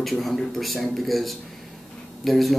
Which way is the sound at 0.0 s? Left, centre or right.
Centre.